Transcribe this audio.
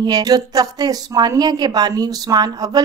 है, जो तख्त उस्मानिया के बानी उस्मान अव्वल।